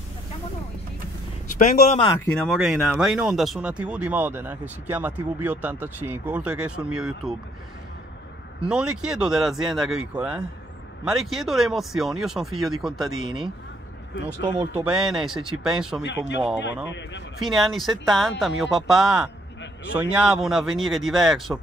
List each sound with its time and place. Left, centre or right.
1.6 s speech: left
2.1 s speech: centre
8.6 s speech: centre
14.4 s speech: centre
14.9 s speech: centre
17.4 s speech: centre